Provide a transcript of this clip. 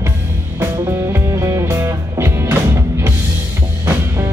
(no speech)